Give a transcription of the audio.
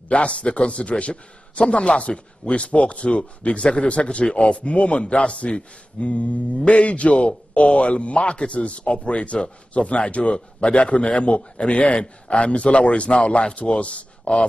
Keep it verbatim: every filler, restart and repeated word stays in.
That's the consideration. Sometime last week, we spoke to the executive secretary of MOMAN, that's the major oil marketers operator of Nigeria, by the acronym M O M E N, and Mister Olawore is now live to us uh,